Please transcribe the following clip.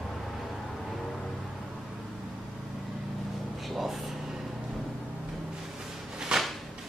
Cloth.